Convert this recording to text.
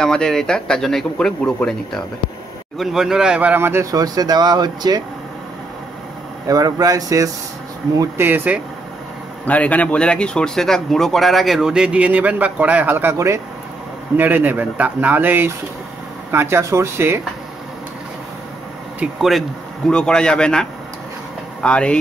আমাদের এটা, তার জন্য এরকম করে গুঁড়ো করে নিতে হবে। দেখুন বন্ধুরা, এবার আমাদের সর্ষে দেওয়া হচ্ছে, এবার প্রায় শেষ মুহূর্তে এসে। আর এখানে বলে রাখি, সর্ষেটা গুঁড়ো করার আগে রোদে দিয়ে নেবেন বা কড়ায় হালকা করে নেড়ে নেবেন, তা নাহলে এই কাঁচা সর্ষে ঠিক করে গুঁড়ো করা যাবে না। আর এই